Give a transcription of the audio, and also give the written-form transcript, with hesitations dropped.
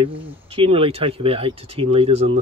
Generally take about 8 to 10 litres in